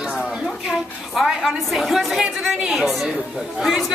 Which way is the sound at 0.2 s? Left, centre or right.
Centre.